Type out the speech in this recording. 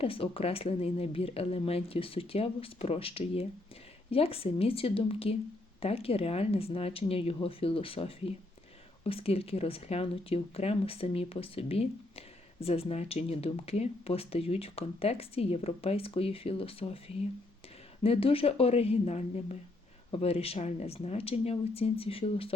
Окреслений набір елементів суттєво спрощує як самі ці думки, так і реальне значення його філософії, оскільки розглянуті окремо самі по собі, зазначені думки постають в контексті європейської філософії не дуже оригінальними. Вирішальне значення в оцінці філософії.